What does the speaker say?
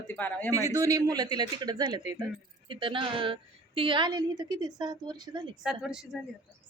ती 12 तिची दोन्ही मुलं तिला तिकडे झालं ते इथं. तिथं ना ती आलेली इथं किती 7 वर्ष झाले. 7 वर्ष झाली आता.